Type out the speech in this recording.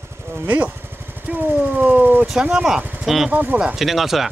没有，就前天吧，前天刚出来。前天刚出来。